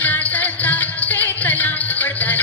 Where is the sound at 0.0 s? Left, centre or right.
Left.